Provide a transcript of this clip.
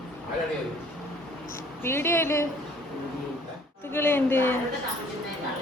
വീഡിയോയില് എന്ത്?